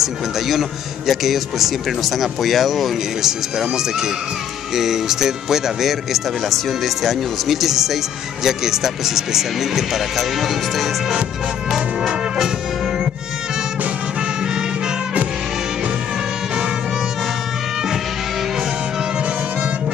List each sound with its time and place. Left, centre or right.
0.0 s a man's voice: centre
12.1 s brass instrument: centre